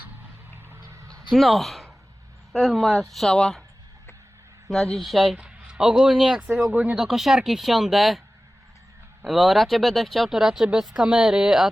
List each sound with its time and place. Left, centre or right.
0.8 s a sound: right
1.3 s speech: centre
4.7 s speech: centre
5.4 s speech: centre
6.7 s speech: right
6.9 s a woman's voice: centre
9.2 s a woman's voice: centre
11.0 s a woman's voice: centre